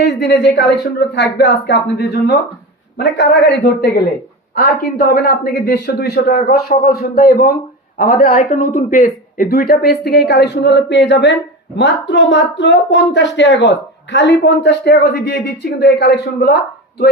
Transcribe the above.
দিনে যে কালেকশনগুলো থাকবে আজকে আপনাদের জন্য, মানে কারাগারি ধরতে গেলে আর কিনতে হবে না আপনাকে 150-200 টাকা গজ সকাল সন্ধ্যা। এবং আমাদের আরেকটা নতুন পেজ, এই দুইটা পেজ থেকে এই কালেকশনগুলো পেয়ে যাবেন মাত্র মাত্র 50 টাকা গজ, খালি 50 টাকা গজই দিয়ে দিচ্ছি কিন্তু এই কালেকশনগুলো। তো।